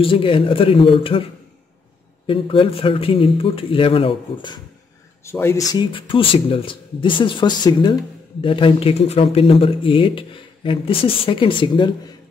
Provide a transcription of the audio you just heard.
Using another inverter, pin 12, 13 input, 11 output. So I received two signals. This is first signal that I am taking from pin number 8, and this is second signal.